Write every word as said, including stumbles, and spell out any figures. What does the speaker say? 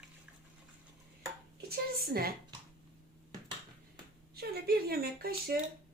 İçerisine şöyle bir yemek kaşığı.